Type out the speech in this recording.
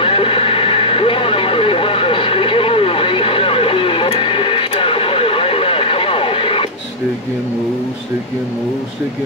Man. Good morning, my big brother. Stick and move, 817. Gotta put it right back. Come on. Stick and move, stick and move, stick and